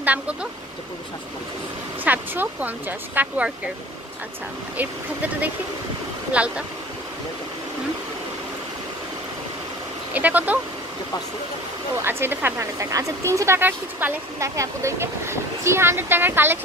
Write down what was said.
দাম কত? 750, কাটওয়ার্কের। আচ্ছা, এর সাথেটা দেখি, লালটা। এটা কত? ও আচ্ছা, এটা 500 টাকা। আচ্ছা, 300 টাকার কিছু কালেকশন দেখে আপুদেরকে। 300 টাকার কালেকশন।